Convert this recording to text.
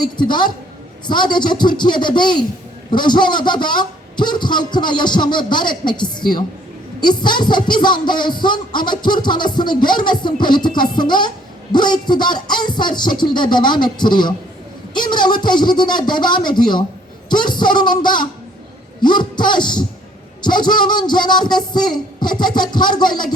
İktidar sadece Türkiye'de değil, Rojava'da da Kürt halkına yaşamı dar etmek istiyor. İsterse Fizan'da olsun ama Kürt anasını görmesin politikasını bu iktidar en sert şekilde devam ettiriyor. İmralı tecridine devam ediyor. Kürt sorununda yurttaş çocuğunun cenazesi PTT kargoyla.